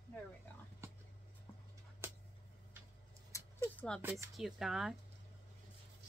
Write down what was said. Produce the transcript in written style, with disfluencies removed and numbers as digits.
There we go. Just love this cute guy.